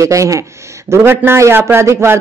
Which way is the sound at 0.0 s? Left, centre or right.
Right.